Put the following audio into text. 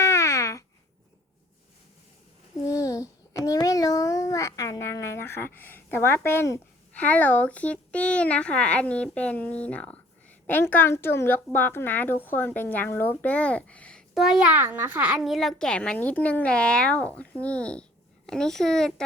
นี่ อันนี้ไม่รู้ว่าอ่านยังไงนะคะ แต่ว่าเป็น Hello Kitty นะคะ อันนี้เป็นนี่เนาะเป็นกล่องจุ่มยกบล็อกนะทุกคนเป็นยางลบเด้อตัวอย่างนะคะ อันนี้เราแกะมานิดนึงแล้ว นี่ อันนี้คือตัว